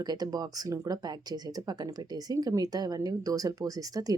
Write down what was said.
అయితే బాక్సులను కూడా ప్యాక్ చేసి అయితే పక్కన పెట్టేసి ఇంకా మిగతా ఇవన్నీ దోశలు పోసిస్తా.